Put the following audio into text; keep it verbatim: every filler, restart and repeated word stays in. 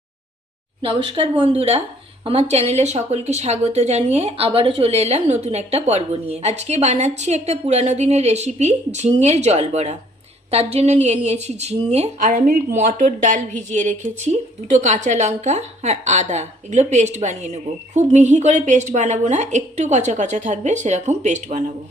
নমস্কার বন্ধুরা, আমার চ্যানেলে সকলকে স্বাগত জানিয়ে আবারও চলে এলাম নতুন একটা পর্ব নিয়ে। আজকে বানাচ্ছি একটা পুরানো দিনের রেসিপি, ঝিঙের জল বড়া। তার জন্য নিয়ে নিয়েছি ঝিঙে, আর আমি মটর ডাল ভিজিয়ে রেখেছি, দুটো কাঁচা লঙ্কা আর আদা, এগুলো পেস্ট বানিয়ে নেব। খুব মিহি করে পেস্ট বানাবো না, একটু কচা কচা থাকবে সেরকম পেস্ট বানাবো।